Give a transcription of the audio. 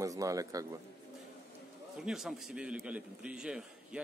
Мы знали как бы. Турнир сам по себе великолепен. Приезжаю я.